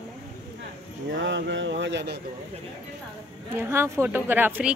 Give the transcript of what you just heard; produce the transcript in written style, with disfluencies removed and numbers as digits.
यहाँ अगर वहाँ जाना है तो यहाँ फोटोग्राफी।